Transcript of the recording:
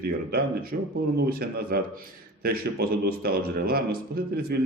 Йордана, чого повернувся назад, те, що позаду стало джерелами, Спаситель звільнив.